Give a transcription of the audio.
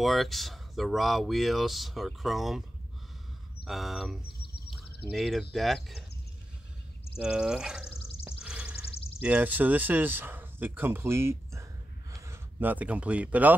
Forks, the raw wheels or chrome, NativeDeck. Yeah, so this is the complete, not the complete, but I'll